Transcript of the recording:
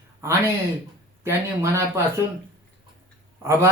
आणि त्यांनी मनापासून आभार.